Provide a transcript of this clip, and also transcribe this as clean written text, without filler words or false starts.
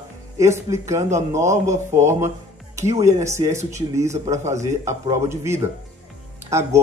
explicando a nova forma que o INSS utiliza para fazer a prova de vida. Agora,